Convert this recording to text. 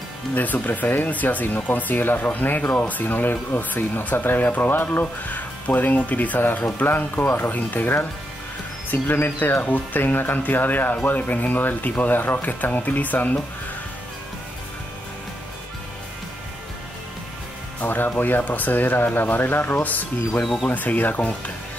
De su preferencia, si no consigue el arroz negro o si no se atreve a probarlo, pueden utilizar arroz blanco, arroz integral. Simplemente ajusten la cantidad de agua dependiendo del tipo de arroz que están utilizando. Ahora voy a proceder a lavar el arroz y vuelvo enseguida con ustedes.